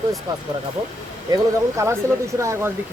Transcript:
কাজ করা কাপড়। এগুলো যখন কালার ছিল 200 টাকা গজ বিক্রি।